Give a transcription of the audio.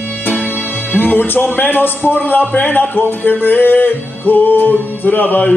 Mucho menos por la pena con que me encontraba.